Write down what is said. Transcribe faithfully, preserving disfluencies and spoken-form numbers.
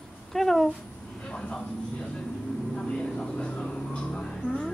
Hello.